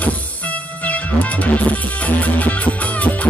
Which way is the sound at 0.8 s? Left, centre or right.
Left.